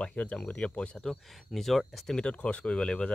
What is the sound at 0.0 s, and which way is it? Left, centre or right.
Speech, left.